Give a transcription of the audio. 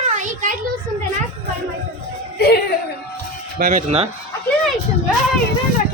ఈ కైట్లు చూస్తుంటే నాకు భయం అవుతుంది. భయం అవుతుందా? అట్లనే అవుతుంది.